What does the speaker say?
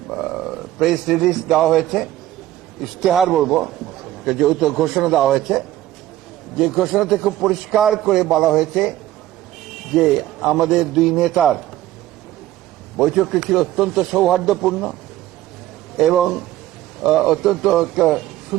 Press release দেওয়া হয়েছে, ইশতেহার বলবো, যৌথ ঘোষণা দেওয়া হয়েছে, যে ঘোষণাতে খুব পরিষ্কার করে বলা হয়েছে যে আমাদের দুই নেতার বৈঠকটি ছিল অত্যন্ত সৌহার্দ্যপূর্ণ এবং অত্যন্ত।